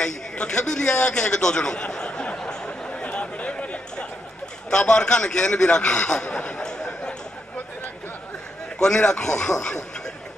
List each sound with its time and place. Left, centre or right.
0.0 s a sound: centre
4.6 s a man's voice: centre
8.7 s a man's voice: centre